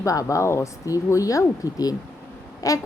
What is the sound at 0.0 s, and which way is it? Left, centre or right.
A woman's voice, left.